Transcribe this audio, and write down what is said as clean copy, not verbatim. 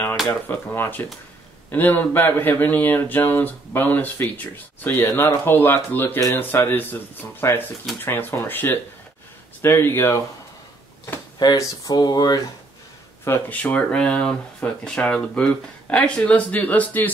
I gotta fucking watch it. And then on the back we have Indiana Jones bonus features. So yeah, not a whole lot to look at inside. This is some plasticky Transformer shit. So there you go. Harrison Ford, fucking Short Round, fucking Shia LeBeouf. Actually, let's do